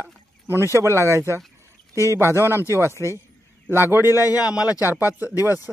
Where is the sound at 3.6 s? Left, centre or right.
Right.